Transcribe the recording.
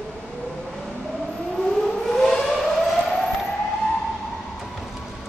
(no speech)